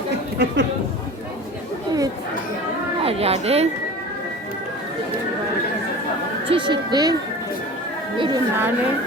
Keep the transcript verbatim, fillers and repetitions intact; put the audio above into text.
Evet, her yerde çeşitli ürünlerle.